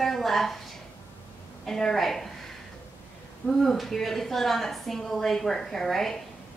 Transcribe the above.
Our left and our right. Ooh, you really feel it on that single leg work here, right?